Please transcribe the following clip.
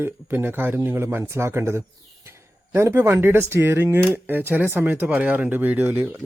പിന്നെ കാര്യം നിങ്ങൾ മനസ്സിലാക്കേണ്ടത്. ഞാനിപ്പോൾ വണ്ടിയുടെ സ്റ്റിയറിങ് ചില സമയത്ത് പറയാറുണ്ട് വീഡിയോയിൽ.